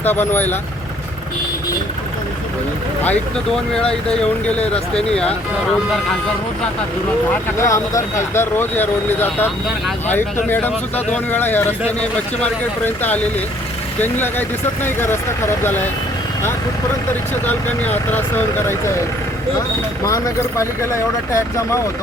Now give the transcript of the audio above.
रस्ता बनवायला आयुक्त दोन वेळा इथे येऊन गेले रस्त्याने या रोड. आमदार खासदार रोज जातात, दहा इथं आमदार खासदार रोज या रोडने जातात. आयुक्त मॅडम सुद्धा दोन वेळा या रस्त्याने मच्छी मार्केटपर्यंत आलेले. त्यांना काही दिसत नाही का रस्ता खराब झाला आहे? हा, कुठपर्यंत रिक्षा चालकांनी हा त्रास सहन करायचा आहे? हा? महानगरपालिकेला एवढा टॅक्स जमा होतो.